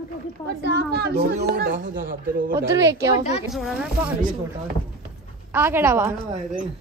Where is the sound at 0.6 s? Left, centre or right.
Right.